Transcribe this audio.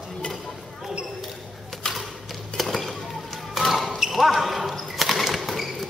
好吧。